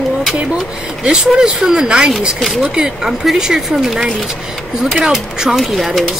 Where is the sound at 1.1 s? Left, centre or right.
Centre.